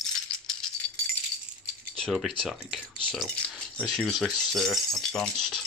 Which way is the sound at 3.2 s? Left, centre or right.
Left.